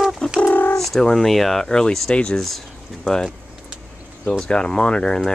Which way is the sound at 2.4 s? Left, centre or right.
Centre.